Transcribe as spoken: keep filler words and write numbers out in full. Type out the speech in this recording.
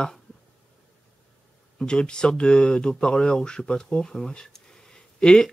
On dirait une petite sorte de d'haut-parleur ou je sais pas trop, enfin bref. Et